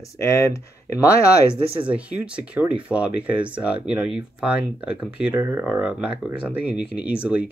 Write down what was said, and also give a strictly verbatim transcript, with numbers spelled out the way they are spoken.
And in my eyes, this is a huge security flaw because, uh, you know, you find a computer or a MacBook or something and you can easily